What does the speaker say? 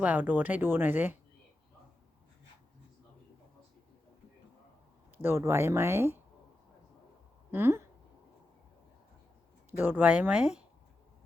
เปล่าโดดให้ดูหน่อยสิ โดดไหวไหม หืม โดดไหวไหม?